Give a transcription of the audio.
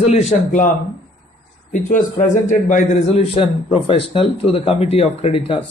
Resolution plan which was presented by the resolution professional to the committee of creditors.